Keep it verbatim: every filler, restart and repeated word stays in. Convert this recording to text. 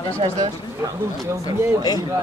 Esas dos.